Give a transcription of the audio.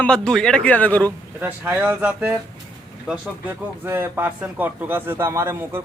Number 2, এটা কি জাতের গরু? এটা সায়ল জাতের। দর্শক দেখুক যে পার্সেন্ট কতটুক আছে, তো আমার মুখের।